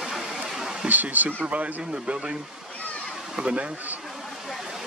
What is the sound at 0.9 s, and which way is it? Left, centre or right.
Speech, right.